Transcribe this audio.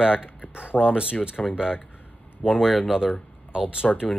Back. I promise you it's coming back one way or another. I'll start doing